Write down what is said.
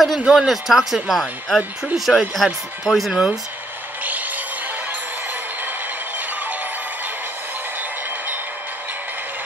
I didn't go in this Toxic Mon. I'm pretty sure it had poison moves.